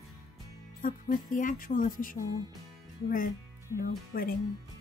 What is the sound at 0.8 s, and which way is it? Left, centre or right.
Speech, left.